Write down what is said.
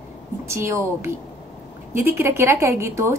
Nichiyobi. Jadi kira-kira kayak gitu.